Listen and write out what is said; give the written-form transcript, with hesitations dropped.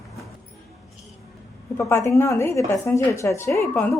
இப்போ பார்த்திங்கன்னா வந்து இது பிசைஞ்சு வச்சாச்சு. இப்போ வந்து